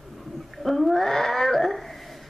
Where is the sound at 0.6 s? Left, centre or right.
Centre.